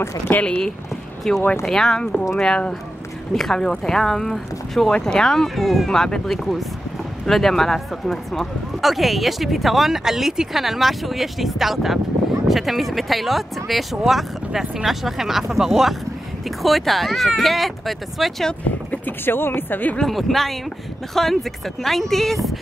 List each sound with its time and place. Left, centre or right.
0.4 s speech: centre
18.9 s speech: left
20.0 s speech: centre